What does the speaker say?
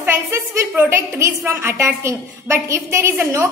Fences will protect trees from attacking, but if there is a no